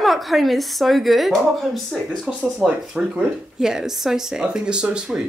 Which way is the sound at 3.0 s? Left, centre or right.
Centre.